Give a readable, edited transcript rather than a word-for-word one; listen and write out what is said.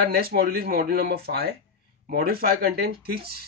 Our next module is module number 5. Module 5 contains three